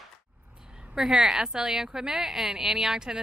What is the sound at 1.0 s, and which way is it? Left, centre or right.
A woman's voice, centre.